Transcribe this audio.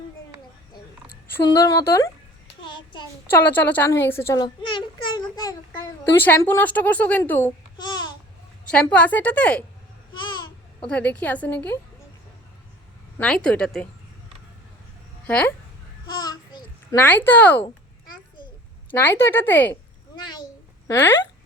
সুন্দর মতন। চলো চলো, চান হয়ে গেছে, চলো। তুমি শ্যাম্পু নষ্ট করছো কিন্তু। শ্যাম্পু আছে এটাতে? কোথায় দেখি, আছে নাকি? নাই তো এটাতে। হ্যাঁ, নাই তো, নাই তো এটাতে। হ্যাঁ।